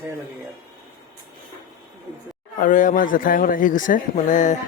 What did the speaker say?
লাগে ইয়াত। আৰু এই আমাৰ জেঠাইহঁত আহি গৈছে মানে।